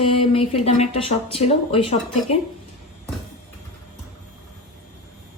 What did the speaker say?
Mayfield নামে একটা shop ছিল, ওই শপ থেকে।